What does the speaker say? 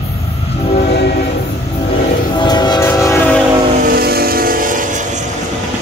(no speech)